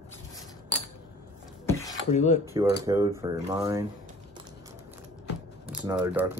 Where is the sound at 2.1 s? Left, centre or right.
Centre.